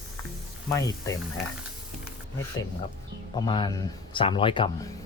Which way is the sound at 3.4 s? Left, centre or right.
Centre.